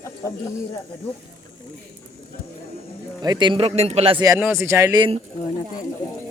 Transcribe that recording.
Pambihira ka, Dok. Ay, Team Brook din pala si ano, si Charlene. Oh, natin.